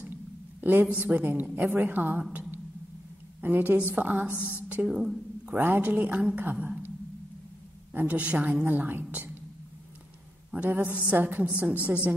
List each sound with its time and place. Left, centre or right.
0.0 s a sound: right
0.9 s a woman's voice: right
3.3 s a woman's voice: right
4.8 s a woman's voice: centre
7.9 s a woman's voice: right
10.5 s a woman's voice: right